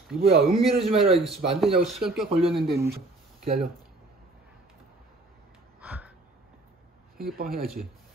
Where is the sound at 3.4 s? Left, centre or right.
Centre.